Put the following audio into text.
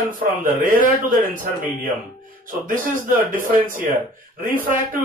From the rarer to the denser medium. So this is the difference here. Refractive